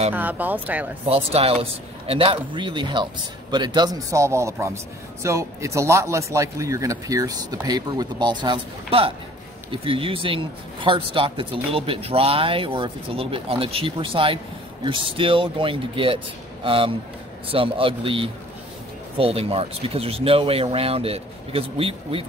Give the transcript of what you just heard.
Ball stylus. Ball stylus, and that really helps, but it doesn't solve all the problems. So it's a lot less likely you're going to pierce the paper with the ball stylus, but if you're using cardstock that's a little bit dry, or if it's a little bit on the cheaper side, you're still going to get some ugly folding marks because there's no way around it. Because we've